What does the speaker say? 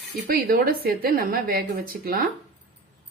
இப்போ இதோட சேர்த்து நம்ம வேக வச்சுக்கலாம்.